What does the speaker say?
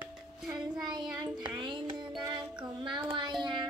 천사형 다혜 누나 고마워요.